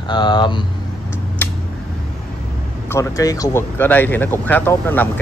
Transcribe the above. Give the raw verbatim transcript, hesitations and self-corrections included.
Uh, còn cái khu vực ở đây thì nó cũng khá tốt, nó nằm.